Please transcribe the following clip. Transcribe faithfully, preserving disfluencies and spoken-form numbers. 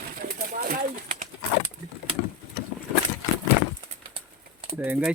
So ayan guys.